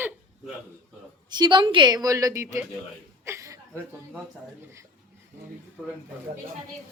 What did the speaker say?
শিবমকে বললো দিতে।